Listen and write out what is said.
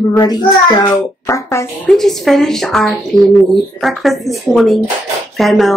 Ready to go breakfast. We just finished our family breakfast this morning. Fanmo